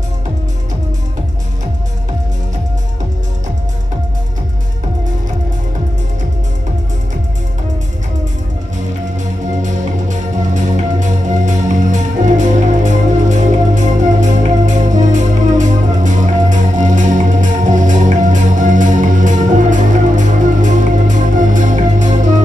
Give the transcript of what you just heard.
(no speech)